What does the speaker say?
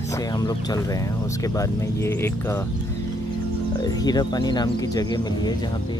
से हम लोग चल रहे हैं। उसके बाद में ये एक हीरापानी नाम की जगह मिली है जहाँ पे।